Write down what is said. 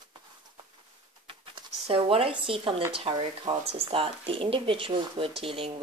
So what I see from the tarot cards is that the individual you're dealing